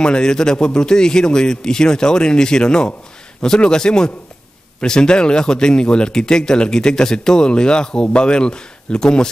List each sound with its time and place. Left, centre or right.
0.0 s a man's voice: centre